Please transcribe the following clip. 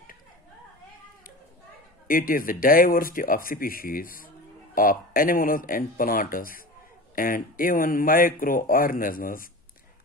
It is the diversity of species of animals and plants and even microorganisms.